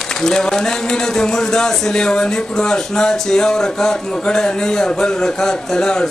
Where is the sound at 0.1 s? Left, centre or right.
Centre.